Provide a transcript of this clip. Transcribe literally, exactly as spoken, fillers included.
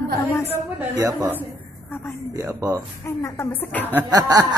Mas. Ya apa? Apa? Ya apa? Enak, tambah segar.